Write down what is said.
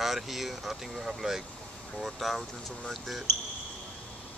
Out here, I think we have like 4,000, something like that.